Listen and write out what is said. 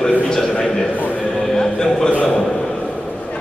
れるピッチャーじゃないんで、でもこれからも。